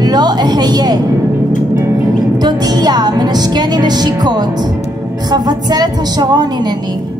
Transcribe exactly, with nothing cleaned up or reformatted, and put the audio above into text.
לא אהיה. דודיה מנשקני נשיקות, חבצלת השרון הנני.